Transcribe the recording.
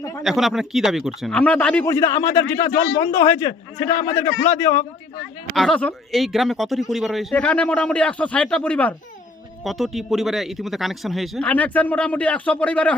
এখন আপনারা কি দাবি করছেন? আমরা দাবি করছি যে আমাদের যেটা জল বন্ধ হয়েছে সেটা আমাদেরকে খোলা দেওয়া হোক আর প্রশাসন। এই গ্রামে কতটি পরিবার রয়েছে? এখানে মোটামুটি 160টা পরিবার। কতটি পরিবারে ইতিমধ্যে কানেকশন হয়েছে? কানেকশন মোটামুটি 100 পরিবারে।